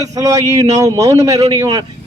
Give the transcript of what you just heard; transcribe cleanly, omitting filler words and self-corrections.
ಸಲುವಾಗಿ ನಾವು ಮೌನ ಮೆರವಣಿಗೆ.